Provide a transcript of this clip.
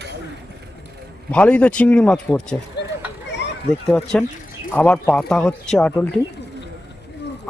ভালোই তো চিংড়ি মাছ পড়ছে, দেখতে পাচ্ছেন। আবার পাতা হচ্ছে আটলটি।